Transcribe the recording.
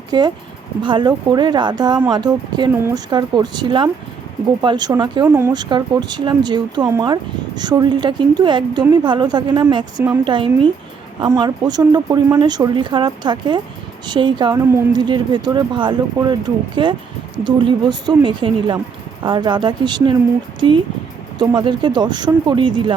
ঢুকে ভালো করে রাধা মাধবকে নমস্কার করছিলাম, গোপাল সোনাকেও নমস্কার করছিলাম। যেহেতু আমার শরীরটা কিন্তু একদমই ভালো থাকে না, ম্যাক্সিমাম টাইমই আমার প্রচণ্ড পরিমাণে শরীর খারাপ থাকে, সেই কারণে মন্দিরের ভেতরে ভালো করে ঢুকে ধুলি বস্তু মেখে নিলাম আর রাধাকৃষ্ণের মূর্তি তোমাদেরকে দর্শন করিয়ে দিলাম।